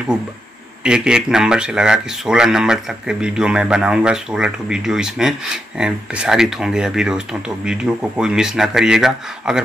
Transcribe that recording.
एक एक नंबर से लगा के 16 नंबर तक के वीडियो मैं बनाऊंगा। 16 ठो वीडियो इसमें प्रसारित होंगे अभी दोस्तों, तो वीडियो को कोई मिस ना करिएगा। अगर।